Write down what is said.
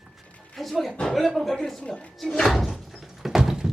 한심하게 연락방 발견했습니다. 지금.